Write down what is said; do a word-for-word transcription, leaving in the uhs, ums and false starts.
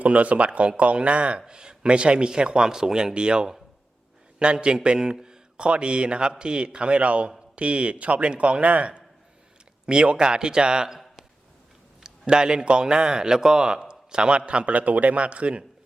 คุณสมบัติของกองหน้าไม่ใช่มีแค่ความสูงอย่างเดียว นั่นจึงเป็นข้อดีนะครับที่ทำให้เราที่ชอบเล่นกองหน้า มีโอกาสที่จะได้เล่นกองหน้า แล้วก็สามารถทำประตูได้มากขึ้น